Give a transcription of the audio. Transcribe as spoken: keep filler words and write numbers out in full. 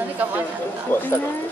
何か前にあった。